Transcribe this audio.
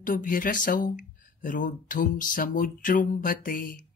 दुन्दुभिरसौ रोद्धुं समुज्जृम्भते।